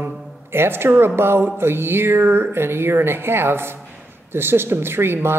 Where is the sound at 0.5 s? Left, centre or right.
Right.